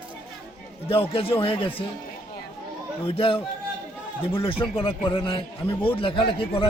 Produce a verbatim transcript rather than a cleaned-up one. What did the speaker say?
এটা অকেজো হয়ে গেছে, তো ওইটা ডিমোলেশন করা করে নাই। আমি বহুত লেখালেখি করা।